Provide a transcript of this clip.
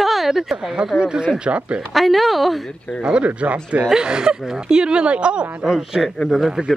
God. How come it doesn't drop it? I know. I would have dropped it. You'd have been like, oh. Oh shit, and then I pick it.